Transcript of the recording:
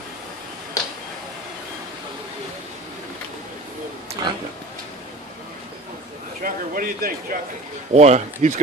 Chucker, what do you think, Chucker? Well, he's